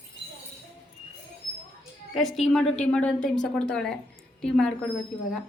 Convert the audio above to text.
Guys, tea ಮಾಡು, tea ಮಾಡು ಅಂತ ಹಿಂಸೆ ಕೊಡ್ತಾವಳೆ. ಟೀ ಮಾಡಿಕೊಡ್ಬೇಕು ಇವಾಗ.